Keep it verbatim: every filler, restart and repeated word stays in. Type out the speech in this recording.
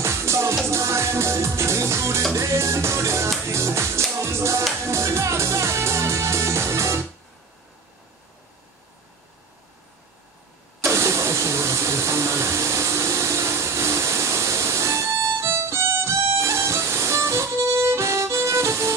Sometime, through the day and through the night. Sometime. Equipo Ocean West and Mana.